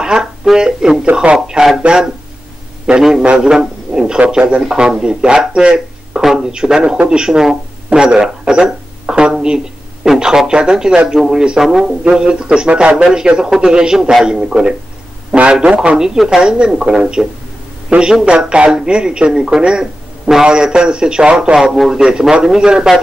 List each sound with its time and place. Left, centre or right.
0.0 s a man's voice: centre
4.3 s a man's voice: right
9.0 s a sound: centre
10.0 s a man's voice: centre
16.1 s speech: centre
21.5 s a man's voice: centre
22.3 s speech: centre